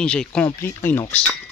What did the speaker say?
جاي complet inox.